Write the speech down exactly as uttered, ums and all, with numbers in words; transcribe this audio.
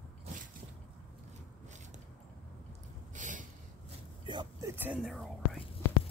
Yep, it's in there all right.